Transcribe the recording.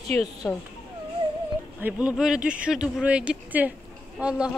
İstiyorsun? Ay bunu böyle düşürdü buraya gitti. Allah.